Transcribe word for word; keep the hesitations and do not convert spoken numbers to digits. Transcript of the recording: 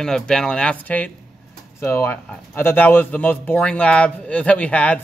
Of vanillin acetate. So I, I thought that was the most boring lab that we had.